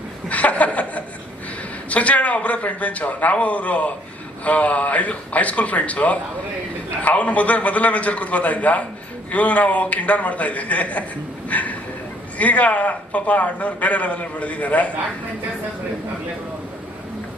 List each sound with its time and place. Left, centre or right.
0.3 s chuckle: left
1.9 s a man's voice: left
11.4 s a sound: left
12.4 s a man's voice: left